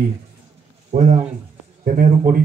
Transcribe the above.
Puedan tener un bonito.